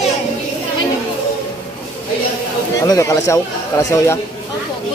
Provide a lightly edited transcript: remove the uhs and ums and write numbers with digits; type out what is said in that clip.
Ano to, Calasiao? Calasiao ya? Opo.